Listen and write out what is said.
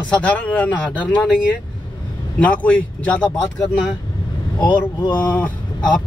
साधारण रहना है, डरना नहीं है, ना कोई ज़्यादा बात करना है। और आप।